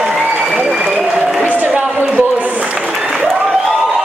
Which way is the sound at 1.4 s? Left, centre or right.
Right.